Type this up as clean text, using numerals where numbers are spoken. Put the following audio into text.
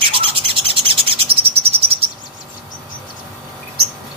(no speech)